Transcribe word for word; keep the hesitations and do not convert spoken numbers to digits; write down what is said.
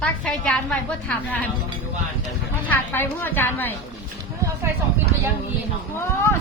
ตักใส่จานไว้เพื่อถามอะไร เอาถาดไปเพื่อจานไว้ เอาใส่สองปิดไปยังดี โอ้